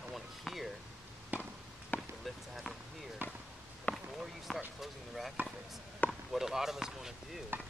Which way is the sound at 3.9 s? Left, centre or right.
Left.